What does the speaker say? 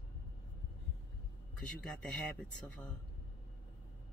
Because you got the habits of a